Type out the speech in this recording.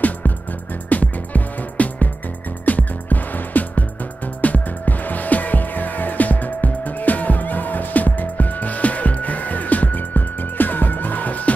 (no speech)